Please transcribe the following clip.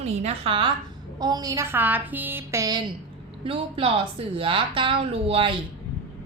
นี้นะคะ องค์นี้นะคะพี่เป็นรูปหล่อเสือก้าวรวย